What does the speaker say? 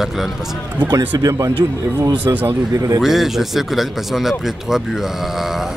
Que l'année passée. Vous connaissez bien Bandjoun et vous sans doute bien que Oui, je sais que l'année passée, on a pris 3 buts à